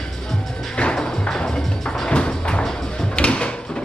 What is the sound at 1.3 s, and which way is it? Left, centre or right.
Music, left.